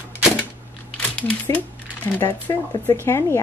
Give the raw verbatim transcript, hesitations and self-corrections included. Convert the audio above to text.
You see? And that's it. That's a candy.